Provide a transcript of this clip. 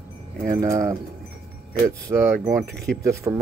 And it's going to keep this from